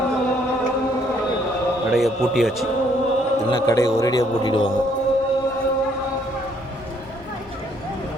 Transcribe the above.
கடையை பூட்டியாச்சு. இல்லைன்னா கடையை ஒரேடியாக பூட்டிடுவாங்க.